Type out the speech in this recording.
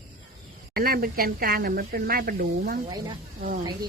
อันนั้นเป็นแกนกลางน่ะมันเป็นไม้ประดู่มั้ง สวยนะ เออ ใครที่